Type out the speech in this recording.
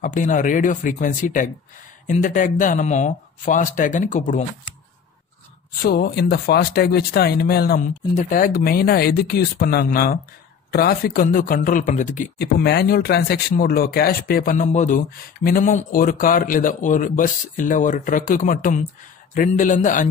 அப்படின்னா radio frequency take. இந்த take தான் நம்ம ஃபாஸ்டேக்னு கூப்பிடுவோம். ஸோ இந்த ஃபாஸ்டேக் வச்சு தான் இனிமேல் நம் இந்த டேக் மெயினாக எதுக்கு யூஸ் பண்ணாங்கன்னா டிராஃபிக் வந்து கண்ட்ரோல் பண்ணுறதுக்கு. இப்போ மேனுவல் டிரான்சாக்ஷன் மோடில் கேஷ் பே பண்ணும்போது மினிமம் ஒரு கார் இல்லை ஒரு பஸ் இல்லை ஒரு ட்ரக்குக்கு மட்டும் 2லேருந்து 5.